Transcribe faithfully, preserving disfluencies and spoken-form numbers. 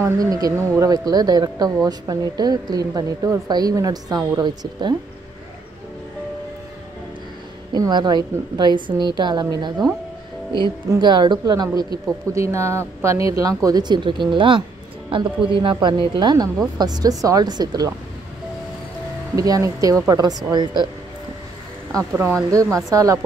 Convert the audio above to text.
வந்து இன்றைக்கி இன்னும் ஊற வைக்கல, டைரெக்டாக வாஷ் பண்ணிவிட்டு க்ளீன் பண்ணிவிட்டு ஒரு ஃபைவ் மினிட்ஸ் தான் ஊற வச்சுருக்கேன். இந்த மாதிரி ரைட் ரைஸ் நீட்டாக அலம்பினதும் இங்கே அடுப்பில் நம்மளுக்கு இப்போ புதினா பன்னீர்லாம் கொதிச்சுட்டு இருக்கீங்களா, அந்த புதினா பன்னீரில் நம்ம ஃபஸ்ட்டு சால்ட் சேர்த்துடலாம். பிரியாணிக்கு தேவைப்படுற சால்ட்டு. அப்புறம் வந்து மசாலா.